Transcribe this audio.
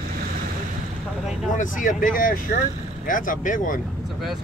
You want to see a big ass shark? That's a big one. It's the best.